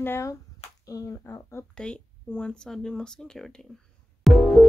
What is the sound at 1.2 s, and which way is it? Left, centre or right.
Speech, left.